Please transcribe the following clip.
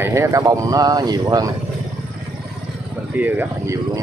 Thấy cá bông nó nhiều hơn nè, bên kia rất là nhiều luôn.